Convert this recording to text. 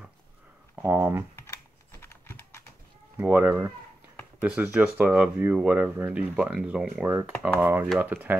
Whatever. This is just a view, whatever. These buttons don't work. You got the